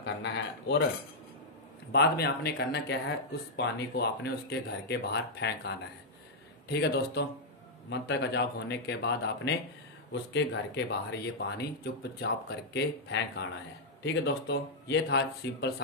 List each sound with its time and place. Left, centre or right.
0.0 s speech: left
1.9 s speech: left